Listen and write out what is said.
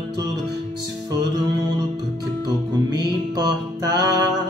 Tudo que se for do mundo, porque pouco me importa.